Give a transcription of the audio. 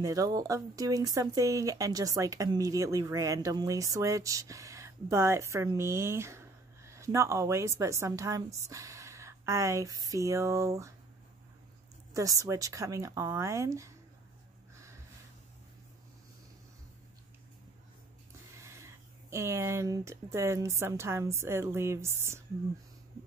Middle of doing something and just like immediately randomly switch. But for me, not always, but sometimes I feel the switch coming on. And then sometimes it leaves